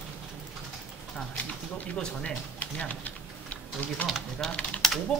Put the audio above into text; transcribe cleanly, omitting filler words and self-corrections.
아, 이거 전에 그냥 여기서 내가 over.